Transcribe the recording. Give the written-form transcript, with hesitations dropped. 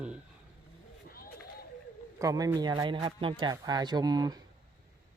ก็ไม่มีอะไรนะครับ นอกจากพาชม